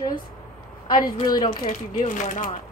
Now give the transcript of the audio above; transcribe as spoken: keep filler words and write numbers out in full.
I just really don't care if you give them or not.